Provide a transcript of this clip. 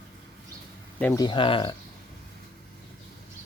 เล่มที่ 5